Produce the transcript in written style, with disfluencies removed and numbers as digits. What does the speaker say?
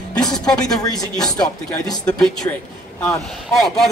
This is probably the reason you stopped, okay? This is the big trick. Oh, by the